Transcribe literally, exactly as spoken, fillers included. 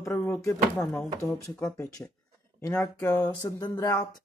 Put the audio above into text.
Opravdu velký problém, no, u toho překlapěče. Jinak uh, jsem ten drát